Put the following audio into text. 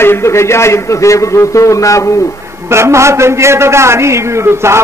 ఎందుకయ్యా ఇంతసేపు చూస్తూ ఉన్నావు? బ్రహ్మ సంచేత గాని వీడు.